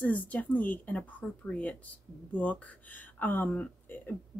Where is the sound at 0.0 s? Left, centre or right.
Left.